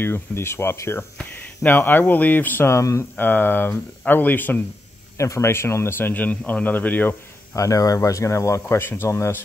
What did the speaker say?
Do these swaps here. Now I will leave some information on this engine on another video. I know everybody's gonna have a lot of questions on this.